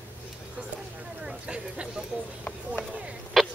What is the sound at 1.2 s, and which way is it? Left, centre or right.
Speech, centre.